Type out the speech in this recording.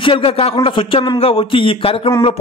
గా కాకుండా స్వచ్ఛందంగా వచ్చి ఈ కార్యక్రమంలో.